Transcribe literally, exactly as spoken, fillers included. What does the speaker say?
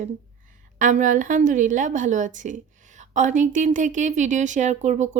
আমরা আলহামদুলিল্লাহ ভালো আছি। অনেক দিন থেকে ভিডিও শেয়ার করব।